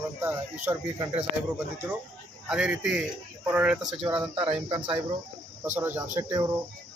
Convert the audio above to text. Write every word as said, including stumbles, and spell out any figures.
ಅಂತ ಈಶ್ವರ್ ಬಿ ಖಂಡ್ರೆ ಸಾಹೇಬರು ಬಂದಿದ್ದರು. ಅದೇ ರೀತಿ ಪೌರಾಡಳಿತ ಸಚಿವರಾದಂಥ ರಹೀಂ ಖಾನ್ ಸಾಹೇಬರು, ಬಸವರಾಜ್ ಜಾಮಶೆಟ್ಟಿ ಅವರು.